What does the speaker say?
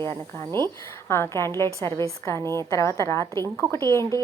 కానీ, క్యాండిలైట్ సర్వీస్ కానీ, తర్వాత రాత్రి ఇంకొకటి ఏంటి.